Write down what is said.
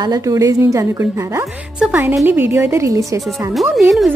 2 days నుంచి అనుకుంటున్నారా? So finally video అయితే రిలీజ్ చేసేసాను. నేను.